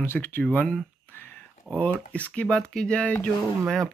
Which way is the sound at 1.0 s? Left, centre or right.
Left.